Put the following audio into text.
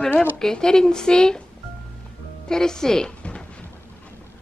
해볼게. 테린 씨, 테리 씨.